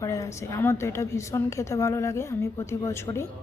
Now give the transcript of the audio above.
আসে। আমার তো এটা ভীষণ খেতে ভালো লাগে, আমি প্রতি বছরই।